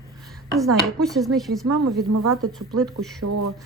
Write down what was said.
Не знаю, якусь із них візьмемо відмивати цю плитку, що.